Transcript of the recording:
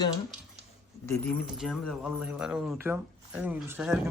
Dediğimi diyeceğimi de vallahi var ya unutuyorum. Dediğim gibi işte her gün.